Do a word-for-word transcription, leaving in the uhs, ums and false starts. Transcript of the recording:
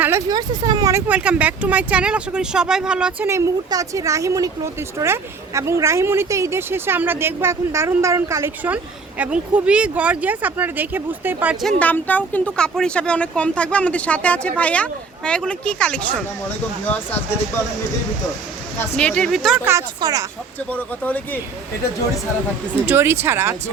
Hello viewers, আসসালামু আলাইকুম, welcome back to my channel. আশা করি সবাই ভালো আছেন। এই মুহূর্তে আছি রাহিমণি ক্লথ স্টোরে এবং রাহিমণিতে ঈদের শেষে আমরা দেখবো এখন দারুণ দারুণ কালেকশন এবং খুবই গর্জিয়াস, আপনারা দেখে বুঝতেই পারছেন। দামটাও কিন্তু কাপড় হিসাবে অনেক কম থাকবে। আমাদের সাথে আছে ভাইয়া। ভাইয়াগুলো কি কালেকশন? আসসালামু আলাইকুম ভিউয়ার্স, আজকে দেখবো আমি নেটের ভিতর কাজ করা। নেটের ভিতর কাজ করা। সবচেয়ে বড় কথা হলো কি, এটা জরি ছাড়া থাকতেছে। জরি ছাড়া, আচ্ছা।